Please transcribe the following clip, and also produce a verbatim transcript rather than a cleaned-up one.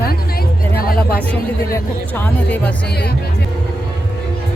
त्यांनी आम्हाला बासुंदी दिली आहे. खूप छान होती बासुंदी.